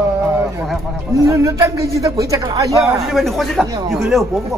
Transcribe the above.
好，你整个你在贵这个哪呀？这边你花钱了，你回来我伯伯。